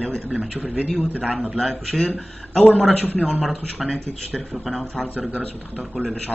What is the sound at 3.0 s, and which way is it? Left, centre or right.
Speech, left.